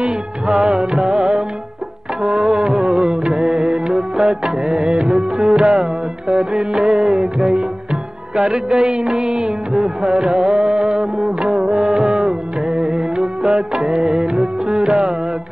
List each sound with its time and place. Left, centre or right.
0.0 s music: centre
2.4 s music: centre